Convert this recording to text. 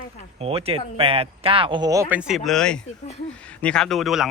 ค่ะ โอ้7 8 9โอ้โห เป็น10เลย 10 นี่ครับดูหลัง